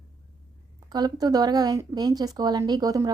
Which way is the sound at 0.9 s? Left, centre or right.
Centre.